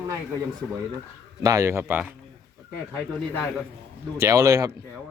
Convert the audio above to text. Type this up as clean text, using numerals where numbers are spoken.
างในก็ยังสวยนะ ได้อยู่ครับป๋า แก้ไขตัวนี้ได้ก็ดู แจ๋วเลยครับ แจ๋ว